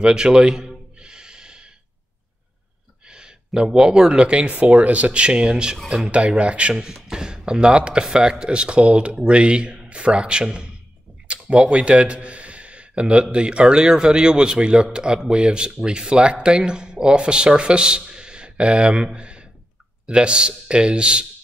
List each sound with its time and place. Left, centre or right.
0.0 s a man's voice: centre
0.9 s snort: centre
3.1 s speech: centre
6.7 s a man's voice: centre
19.1 s a sound: right
20.1 s speech: centre